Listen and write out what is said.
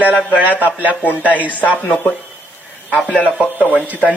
आपल्याला गळ्यात आपल्या कोणताही साप नकोय, आपल्याला फक्त वंचितांची.